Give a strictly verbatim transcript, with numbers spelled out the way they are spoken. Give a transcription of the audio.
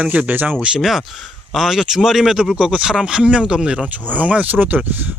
길 매장 오시면 아, 이거 주말임에도 불구하고 사람 한 명도 없는 이런 조용한 수로들.